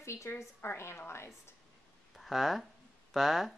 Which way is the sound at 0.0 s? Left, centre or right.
Left.